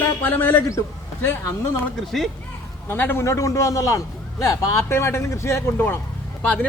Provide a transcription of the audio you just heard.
പല മേലെ കിട്ടും. പക്ഷേ അന്ന് നമ്മൾ കൃഷി നന്നായിട്ട് മുന്നോട്ട് കൊണ്ടുപോകാന്നുള്ളതാണ് അല്ലേ? പാർട്ട് ടൈം ആയിട്ടെങ്കിലും കൃഷിയെ കൊണ്ടുപോകണം. അപ്പൊ അതിന്.